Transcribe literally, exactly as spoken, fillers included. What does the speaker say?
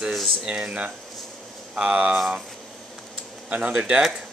Is in uh, another deck.